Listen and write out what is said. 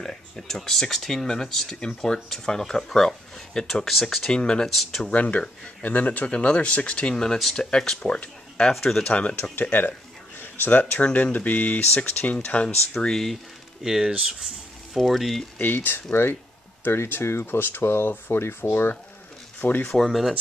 It took 16 minutes to import to Final Cut Pro. It took 16 minutes to render, and then it took another 16 minutes to export after the time it took to edit. So that turned into be 16 times 3 is 48, right? 32 plus 12, 44. 44 minutes.